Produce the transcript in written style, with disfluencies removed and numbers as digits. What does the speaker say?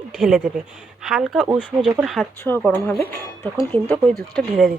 ঢেলে দেবে। হালকা উষ্ণ যখন হাত ছোঁয়া গরম হবে তখন কিন্তু ওই দুধটা ঢেলে দিতে।